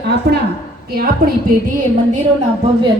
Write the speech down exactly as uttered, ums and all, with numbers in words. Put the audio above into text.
આપણા કે આપણી પેઢીએ મંદિરોના ભવ્ય.